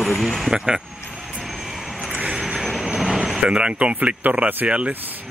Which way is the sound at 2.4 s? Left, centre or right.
Centre.